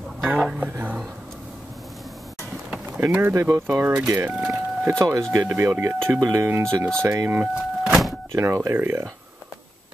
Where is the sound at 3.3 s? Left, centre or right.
Right.